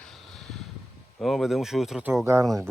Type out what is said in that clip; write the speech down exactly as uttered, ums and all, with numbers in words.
No, będę musiał jutro to ogarnąć, bo